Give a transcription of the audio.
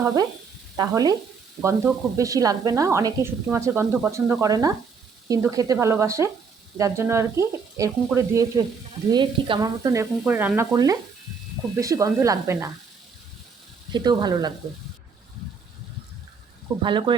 হবে, তাহলে গন্ধ খুব বেশি লাগবে না। অনেকেই শুটকি মাছের গন্ধ পছন্দ করে না, কিন্তু খেতে ভালোবাসে, যার জন্য আর কি এরকম করে ধুয়ে ধুয়ে ঠিক আমার মতন এরকম করে রান্না করলে খুব বেশি গন্ধ লাগবে না, খেতেও ভালো লাগবে। খুব ভালো করে।